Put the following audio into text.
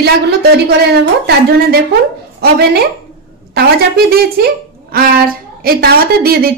চিলাগুলো তৈরি করে নেব। তার জন্য দেখুন ওভেনে তাওয়া চাপিয়ে দিয়েছি, আর এই তাওয়াতে দিয়ে দিচ্ছি।